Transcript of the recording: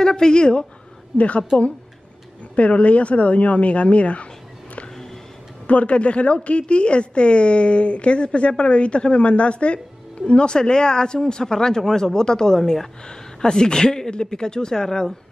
El apellido de Japón, pero Leia se lo adueñó, amiga, mira. Porque el de Hello Kitty, que es especial para bebitos que me mandaste, no se lea, hace un zafarrancho con eso, bota todo, amiga. Así que el de Pikachu se ha agarrado.